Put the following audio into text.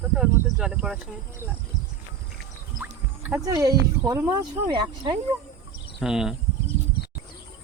তো ওর মধ্যে জলে পড়ার সময় হয়ে লাভ। আচ্ছা, এই শোল মাছ সব এক সাইজে? হুম।